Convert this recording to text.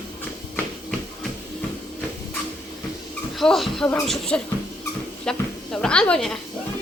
O, dobra, muszę przerwać. Chwila. Dobra, albo nie.